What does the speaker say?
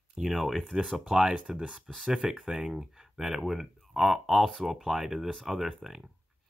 You know, if this applies to this specific thing, that it would also apply to this other thing.